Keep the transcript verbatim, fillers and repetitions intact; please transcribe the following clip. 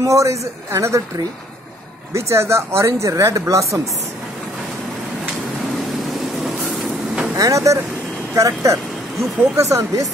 Mohor is another tree which has the orange red blossoms. Another character, you focus on this.